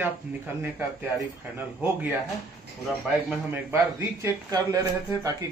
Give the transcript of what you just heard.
अब निकलने का तैयारी फाइनल हो गया है। पूरा बैग में हम एक बार रीचेक कर ले रहे थे ताकि।